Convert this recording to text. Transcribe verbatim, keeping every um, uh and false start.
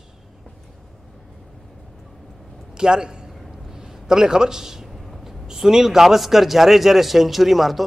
ક્યારે? તમને ખબર છે, સુનિલ ગાવસ્કર જ્યારે જ્યારે સેન્ચુરી મારતો.